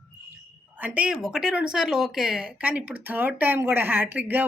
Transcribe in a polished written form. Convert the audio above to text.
అంటే 1, 2 సార్లు ఓకే. కానీ ఇప్పుడు థర్డ్ టైమ్ కూడా హ్యాట్రిక్గా.